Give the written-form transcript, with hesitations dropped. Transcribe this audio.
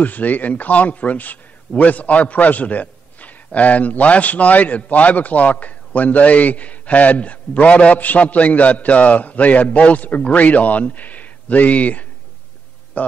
Tuesday in conference with our president. And last night at 5 o'clock, when they had brought up something that they had both agreed on, the